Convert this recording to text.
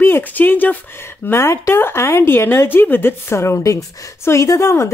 Be exchange of matter and energy with its surroundings. So இதை தான் வந்து.